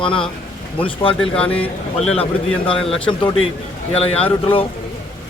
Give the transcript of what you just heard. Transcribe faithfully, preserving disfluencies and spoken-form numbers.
మన మున్సిపాలిటీలు కానీ పల్లెలు అభివృద్ధి చెందాలనే లక్ష్యంతో ఇలా యారుట్లో.